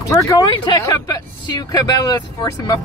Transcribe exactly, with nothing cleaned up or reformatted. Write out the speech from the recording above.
We're going to, Cab to Cabela's for some